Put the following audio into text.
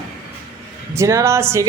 যেনারা।